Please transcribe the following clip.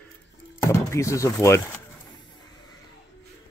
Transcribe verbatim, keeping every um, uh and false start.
A couple pieces of wood.